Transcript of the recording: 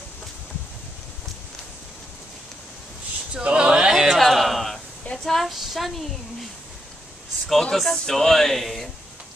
Что это? Это Shani. Сколько стоит?